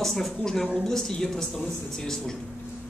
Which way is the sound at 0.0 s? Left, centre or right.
Centre.